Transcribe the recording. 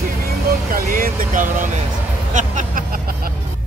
Bimbo en caliente, cabrones.